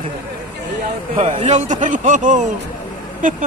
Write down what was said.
ये उतर लो।